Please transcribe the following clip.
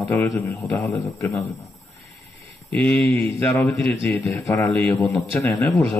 Tobe tumi hoda hole jokke no jano. Ei jaro bidire jeyede paraleye bonot sene ene borsa.